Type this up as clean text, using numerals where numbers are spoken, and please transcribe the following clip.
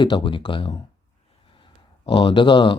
있다 보니까요. 내가